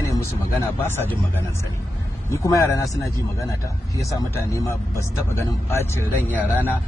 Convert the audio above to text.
Ne musu magana ba sa jin maganan sa ne. Ni kuma yarana suna ji magana ta, shi yasa mutane ma ba su taɓa ganin ɓacin ran yarana.